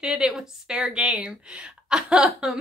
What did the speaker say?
it was fair game.